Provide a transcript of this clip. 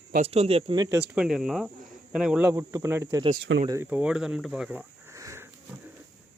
First வந்து எப்பவுமே test பண்ணிடணும். ஏன்னா உள்ளே விட்டு பின்னாடி டெஸ்ட் பண்ண முடியாது. இப்போ ஓடுதான்னு மட்டும் பார்க்கலாம்.